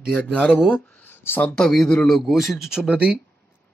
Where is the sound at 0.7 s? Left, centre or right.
Centre.